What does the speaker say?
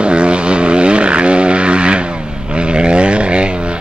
(no speech)